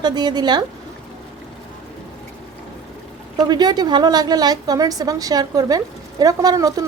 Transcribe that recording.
দিয়ে দিলাম। তো ভিডিওটি ভালো লাগলে লাইক, কমেন্টস এবং শেয়ার করবেন। এরকম আরও নতুন।